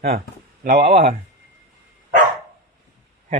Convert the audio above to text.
Ha, lawak apa?